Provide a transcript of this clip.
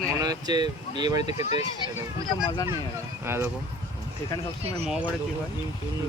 মনে হচ্ছে বিয়ে বাড়িতে খেতে এসেছে। এই দেখো। তো মজা নেই আর। হ্যাঁ দেখো। এখানে সবসময় মহাভারতই হয়।